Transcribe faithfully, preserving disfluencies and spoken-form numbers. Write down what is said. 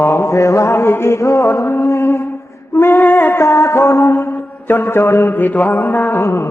ของเธอไว้อีกคน เมตตาคน จนจนผิดหวังนั่ง